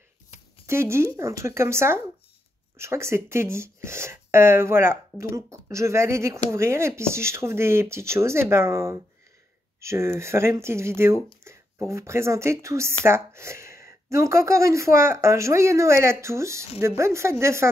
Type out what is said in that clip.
Teddy, un truc comme ça. Je crois que c'est Teddy. Voilà, donc je vais aller découvrir. Et puis si je trouve des petites choses, eh ben, je ferai une petite vidéo pour vous présenter tout ça. Donc encore une fois, un joyeux Noël à tous, de bonnes fêtes de fin.